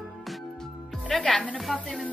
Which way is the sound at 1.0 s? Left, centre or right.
Centre.